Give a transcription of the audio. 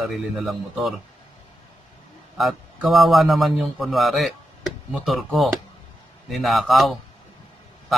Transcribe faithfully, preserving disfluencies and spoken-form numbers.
Sarili nilang motor. At kawawa naman yung kunwari, motor ko, ninakaw.